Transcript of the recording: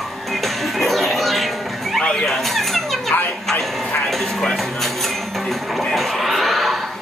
Oh yeah, I had this question. I just didn't manage to answer it.